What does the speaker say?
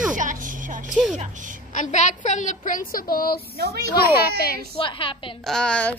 Shush, shush, shush. I'm back from the principal's. Nobody What happened? What happened?